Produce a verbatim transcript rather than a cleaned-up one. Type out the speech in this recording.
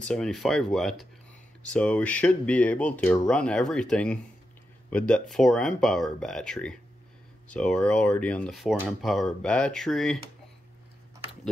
seventy-five watt. So we should be able to run everything with that four amp hour battery. So we're already on the four amp hour battery.